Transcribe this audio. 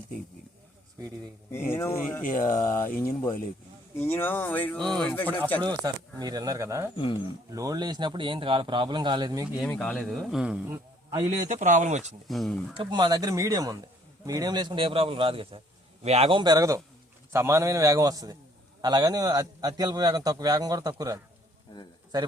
తెగిపోయింది. Speed. Engine boil అయిపోయింది. Engine. అప్పుడు సార్ మీరు అన్నారు కదా, లోడ్లు వేసినప్పుడు ఏం కాదు, ప్రాబ్లం కాలేదు మీకు, ఏమీ కాలేదు. ఐలో అయితే ప్రాబ్లం వచ్చింది. ఇప్పుడు మా దగ్గర మీడియం ఉంది, మీడియం వేసుకుంటే ఏ ప్రాబ్లం రాదు కదా సార్. వేగం పెరగదు, సమానమైన వేగం వస్తుంది. అలాగని అత్యల్ప వేగం తక్కువ, వేగం కూడా తక్కువ రాదు. సరే.